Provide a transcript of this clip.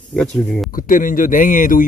이게 제일 중요해. 그때는 이제 냉해도.